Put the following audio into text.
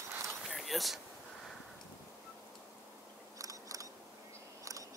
There he is.